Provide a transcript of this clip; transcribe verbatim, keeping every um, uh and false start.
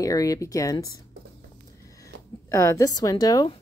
Area begins. Uh, this window